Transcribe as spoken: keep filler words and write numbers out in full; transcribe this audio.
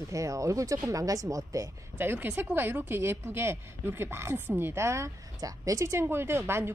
돼요. 얼굴 조금 망가지면 어때? 자, 이렇게 색구가 이렇게 예쁘게 이렇게 많습니다. 자, 매직잼 골드.